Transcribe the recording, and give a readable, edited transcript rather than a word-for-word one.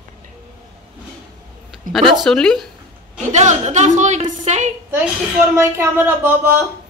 Ah, that's only? No, that's all I can say. Thank you for my camera, Baba.